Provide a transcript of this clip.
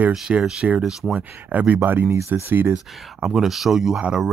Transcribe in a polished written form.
Share, share, share this one. Everybody needs to see this. I'm going to show you how to